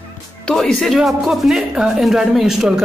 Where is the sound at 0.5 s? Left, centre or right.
Centre.